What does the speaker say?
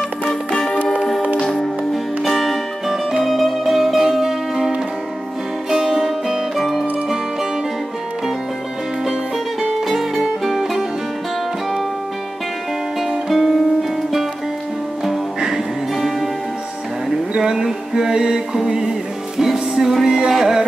싸늘한 눈가에 고이는 입술이.